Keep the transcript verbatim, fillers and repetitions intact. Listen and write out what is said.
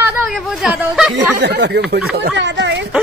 ज्यादा हो गया, बहुत ज्यादा हो गया, ये ज्यादा हो गया, बहुत ज्यादा। बहुत ज्यादा हो गया।